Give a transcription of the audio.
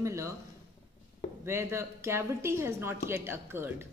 Similar, where the cavity has not yet occurred.